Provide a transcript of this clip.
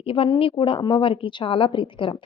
ఇవన్నీ కూడా అమ్మవారికి చాలా ప్రీతికరం.